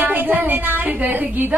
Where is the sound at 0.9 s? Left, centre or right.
Right.